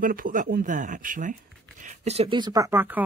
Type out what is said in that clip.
going to put that one there, actually. These are backed by